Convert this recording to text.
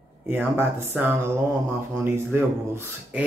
Yeah, I'm about to sound alarm off on these liberals.